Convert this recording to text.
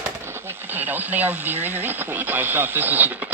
Sweet potatoes. They are very, very sweet. I thought this is.